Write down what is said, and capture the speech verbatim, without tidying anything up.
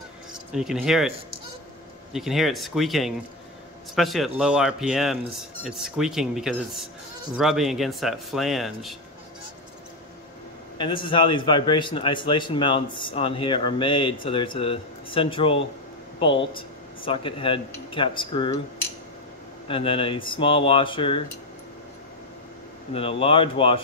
And you can hear it, you can hear it squeaking, especially at low R P Ms. It's squeaking because it's rubbing against that flange. And this is how these vibration isolation mounts on here are made. So there's a central bolt, socket head cap screw, and then a small washer, and then a large washer.